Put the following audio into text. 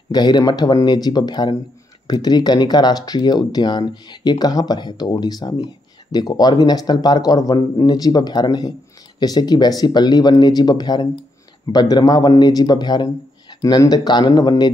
गहिरमठ वन्यजीव अभ्यारण्य, भितरकनिका राष्ट्रीय उद्यान, ये कहाँ पर है? तो ओडिशा में है। देखो और भी नेशनल पार्क और वन्यजीव अभ्यारण्य हैं, जैसे कि बैसीपल्ली वन्यजीव अभ्यारण्य, बद्रमा वन्यजीव अभ्यारण्य, नंदकानन वन्य।